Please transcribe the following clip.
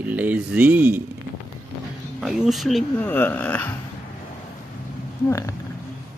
Lazy. Are you sleep?